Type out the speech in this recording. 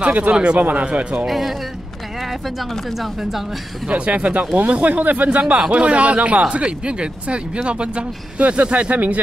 这个真的没有办法拿出来抽了。来来来，分赃了，分赃，分赃了。现在分赃，我们会后再分赃吧，会后再分赃吧。这个影片给在影片上分赃。对，这太明显。